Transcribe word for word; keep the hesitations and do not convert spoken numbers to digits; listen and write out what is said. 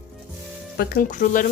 Bakın kurularım.